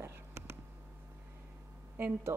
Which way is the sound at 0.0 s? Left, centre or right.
Right.